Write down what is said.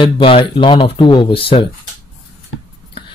By ln of 2 over 7.